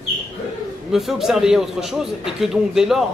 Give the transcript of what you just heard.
Me fait observer autre chose et que donc dès lors,